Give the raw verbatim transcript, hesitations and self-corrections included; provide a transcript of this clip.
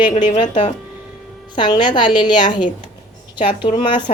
वेगळी व्रतं सांगण्यात आलेली आहेत. चातुर्मासात.